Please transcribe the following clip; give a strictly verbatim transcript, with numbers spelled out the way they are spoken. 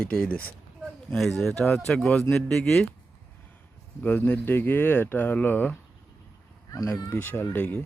এটাই দিছে। এই যে এটা হচ্ছে গজনির ডিগি, গজনির ডিগি, এটা হলো অনেক বিশাল ডিগি।